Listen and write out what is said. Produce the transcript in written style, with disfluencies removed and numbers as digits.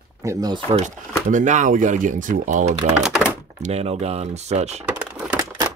Getting those first. And then now we got to get into all of the Nanogan and such.